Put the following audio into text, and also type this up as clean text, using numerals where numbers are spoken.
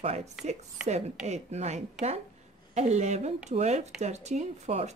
5 6 7 8 9 10 11 12 13 14.